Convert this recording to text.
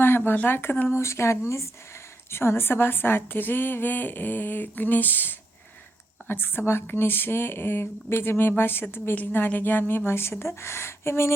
Merhabalar, kanalıma hoş geldiniz. Şu anda sabah saatleri ve güneş, artık sabah güneşi belirmeye başladı, belirgin hale gelmeye başladı. Ve